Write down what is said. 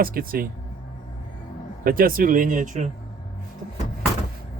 Цей. Хотя сверление что.